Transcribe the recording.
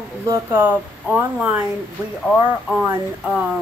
Look up online. We are on.